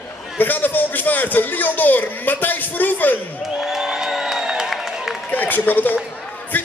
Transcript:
We gaan naar Valkenswaard, Leon door, Matthijs Verhoeven. Kijk, zo kan het ook.